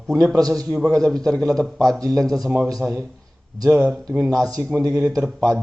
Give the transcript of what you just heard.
पुणे प्रशासकीय विभागाचा विचार केला तर 5 जिल्ह्यांचा समावेश आहे. जर तुम्ही नाशिकमध्ये गेले तर 5.